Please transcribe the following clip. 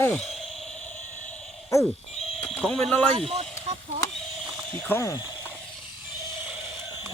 เอ้า ของเป็นอะไร หมดครับผม พี่ของ